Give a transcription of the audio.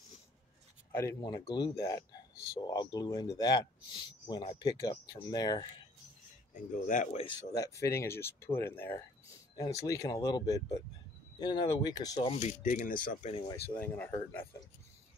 I didn't want to glue that, so I'll glue into that when I pick up from there and go that way. So that fitting is just put in there, and it's leaking a little bit, but in another week or so, I'm going to be digging this up anyway, so that ain't going to hurt nothing.